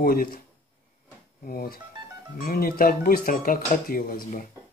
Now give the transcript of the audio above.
Вот. Ну, не так быстро, как хотелось бы.